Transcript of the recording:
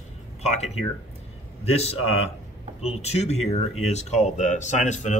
Pocket here. This little tube here is called the sinus venosus.